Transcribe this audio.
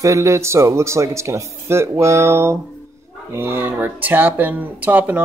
Fitted it so it looks like it's gonna fit well. And we're topping